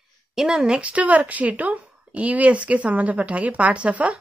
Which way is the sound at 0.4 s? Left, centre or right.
Centre.